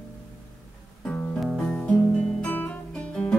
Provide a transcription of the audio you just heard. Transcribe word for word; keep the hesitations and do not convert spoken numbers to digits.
(no speech)